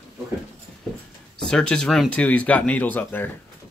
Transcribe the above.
Okay. Search his room too. He's got needles up there.